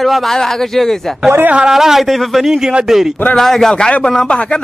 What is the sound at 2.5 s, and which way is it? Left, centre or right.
Speech, right.